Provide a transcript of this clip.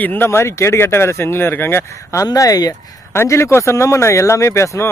இந்த மாதிரி கேடு கெட்ட வேலை செஞ்சுன்னு இருக்காங்க. அந்த அஞ்சலிக்கோசரம் தான் நான் எல்லாமே பேசணும்.